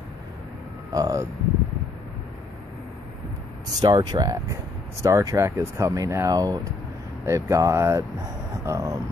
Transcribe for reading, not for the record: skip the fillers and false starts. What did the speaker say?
Star Trek. Star Trek is coming out. They've got